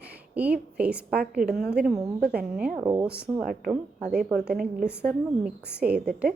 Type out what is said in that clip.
ഈ face pack ഇടുന്നതിന് മുമ്പ് തന്നെ റോസ് വാട്ടറും അതേപോലെ തന്നെ ഗ്ലിസറിനും മിക്സ് ചെയ്തിട്ട്.